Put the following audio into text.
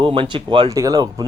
మంచి క్వాలిటీ గల ఒక పుంజు.